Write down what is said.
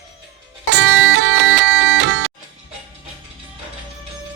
(no speech)